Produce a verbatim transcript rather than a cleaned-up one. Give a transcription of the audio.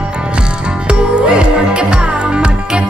Ooh, ma che ba, ma che.